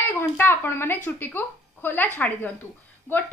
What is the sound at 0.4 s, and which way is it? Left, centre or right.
A woman's voice, left.